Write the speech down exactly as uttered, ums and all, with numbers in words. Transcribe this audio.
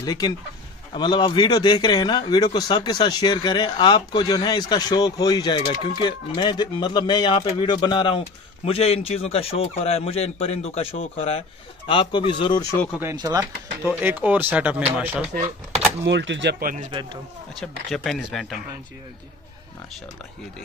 लेकिन मतलब आप वीडियो देख रहे हैं ना, वीडियो को सबके साथ शेयर करें, आपको जो है इसका शौक हो ही जाएगा। क्योंकि मैं मतलब मैं यहाँ पे वीडियो बना रहा हूँ, मुझे इन चीज़ों का शौक हो रहा है, मुझे इन परिंदों का शौक हो रहा है, आपको भी ज़रूर शौक होगा इंशाल्लाह। तो एक और सेटअप में माशाल्लाह moulted Japanese bantam. अच्छा, जापानीज बैंटम। हाँ जी हाँ जी माशाल्लाह। ये।